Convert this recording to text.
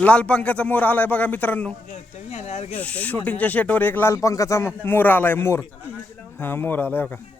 लाल पंखाचा मोर आलाय बघा मित्रांनो. शूटिंगच्या सेटवर एक लाल पंखाचा मोर आलाय, मोर. हा मोर आलाय हो का.